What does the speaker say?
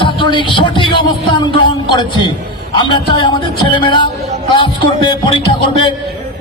ছাত্রলীগ সঠিক অবস্থান গ্রহণ করেছে। আমরা চাই আমাদের ছেলেমেয়েরা ক্লাস করবে, পরীক্ষা করবে।